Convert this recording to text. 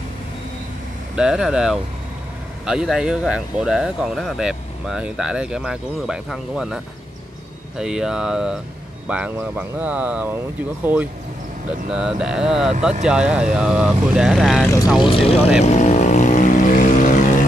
Đế ra đều. Ở dưới đây các bạn, bộ đế còn rất là đẹp. Mà hiện tại đây cái mai của người bạn thân của mình á, thì bạn vẫn chưa có khui, định để Tết chơi á, thì khui đế ra sâu sâu xíu cho đẹp.